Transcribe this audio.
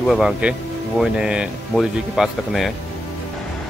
है वहाँ के, वो इन्हें मोदी जी के पास रखने हैं।